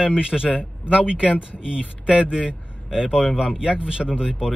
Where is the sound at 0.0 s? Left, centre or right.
Right.